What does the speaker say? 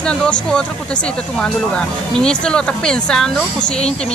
Nan dos ku otro ku ta esei ta tumando lugá. Minister lo ta pensando ku si e.